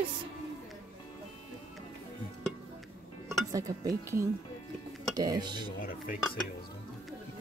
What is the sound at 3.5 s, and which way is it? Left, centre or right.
Speech, centre.